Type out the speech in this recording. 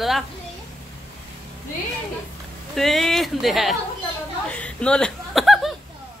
¿Verdad? Sí. Sí. No le...